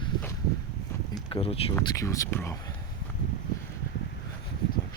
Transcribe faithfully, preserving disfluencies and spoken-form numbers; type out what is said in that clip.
І, короче, от такі от справи. Так.